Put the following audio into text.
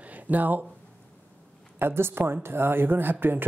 Now, at this point, you're going to have to enter